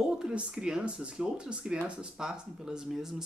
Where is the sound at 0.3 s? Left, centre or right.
Right.